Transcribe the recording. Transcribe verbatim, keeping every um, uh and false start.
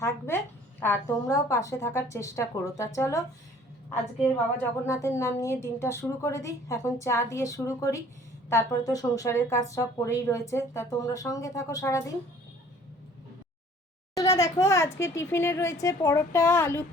থাকবে, আর তোমরাও পাশে থাকার চেষ্টা করো। তা চলো আজকে বাবা জগন্নাথের নাম নিয়ে দিনটা শুরু করে দিই। এখন চা দিয়ে শুরু করি, তারপরে তো সংসারের কাজ সব পড়েই রয়েছে। তা তোমরা সঙ্গে থাকো সারাদিন। বন্ধুরা দেখো, আজকে টিফিনে রয়েছে পরোটা, আলুর।